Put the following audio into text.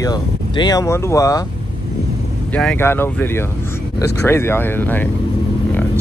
Then y'all wonder why y'all ain't got no videos. It's crazy out here tonight.